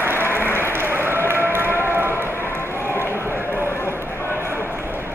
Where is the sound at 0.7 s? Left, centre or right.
Right.